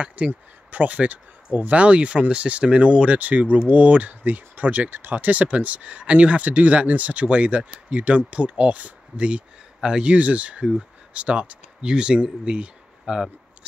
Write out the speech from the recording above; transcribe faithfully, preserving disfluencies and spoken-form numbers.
Extracting profit or value from the system in order to reward the project participants. And you have to do that in such a way that you don't put off the uh, users who start using the uh,